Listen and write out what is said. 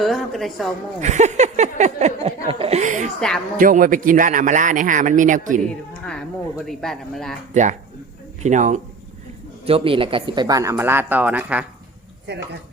อ เฮาก็ได้ 2 โมง ได้ 3 โมง จงไว้ไปกินบ้านอามาลาเนี่ยฮะ มันมีแนวกิน พอดี 5 โมงพอดีบ้านอำมาลา จ้ะ พี่น้อง จบนี่แล้วก็สิไปบ้านอำมาลาต่อนะคะ เสร็จแล้วก็